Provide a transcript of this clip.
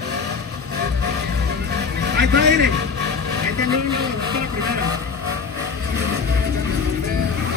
Ahí está, mire. Ahí está luego, luego, ahí está la primera.